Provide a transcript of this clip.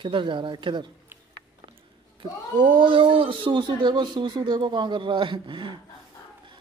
किधर जा रहा है, किधर? ओ देखो सूसू, देखो सूसू, देखो कहाँ कर रहा है।